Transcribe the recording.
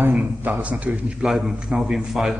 Darf es natürlich nicht bleiben, genau wie im Fall.